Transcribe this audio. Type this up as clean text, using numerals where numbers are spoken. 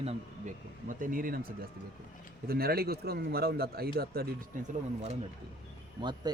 ಬೇಕು ಮತ್ತು ನೀರಿನ ಅಂಶ ಜಾಸ್ತಿ ಬೇಕು. ಇದು ನೆರಳಿಗೋಸ್ಕರ ಒಂದೊಂದು ಮರ ಒಂದು 5-10 ಅಡಿ ಡಿಸ್ಟೆನ್ಸಲ್ಲಿ ಒಂದೊಂದು ಮರ ನೆಡ್ತೀವಿ. ಮತ್ತು.